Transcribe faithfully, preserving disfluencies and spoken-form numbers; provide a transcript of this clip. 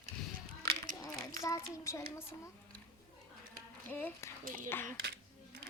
Ee, düzelteyim şöyle masamı. Ee, koyuyorum.